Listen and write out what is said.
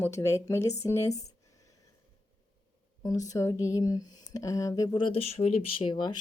Motive etmelisiniz. Onu söyleyeyim. Ve burada şöyle bir şey var.